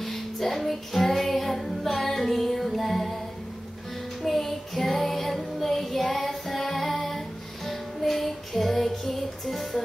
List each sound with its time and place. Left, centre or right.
0.0 s music: centre
4.2 s child singing: centre
7.6 s music: centre